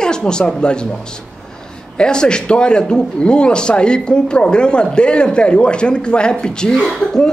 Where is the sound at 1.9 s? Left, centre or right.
Centre.